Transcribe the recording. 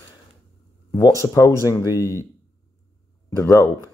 What's opposing the rope